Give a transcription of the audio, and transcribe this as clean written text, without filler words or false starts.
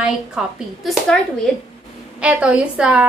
My copy. To start with, eto yung sa